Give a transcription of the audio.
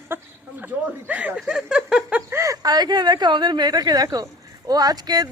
আমি জল দিচ্ছি গাছে। আর এখানে দেখো আমাদের মেয়েটাকে দেখো, ও আজকে।